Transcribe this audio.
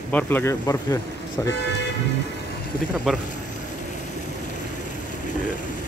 बर्फ लगे, बर्फ है सारे, तो दिख रहा बर्फ। ये।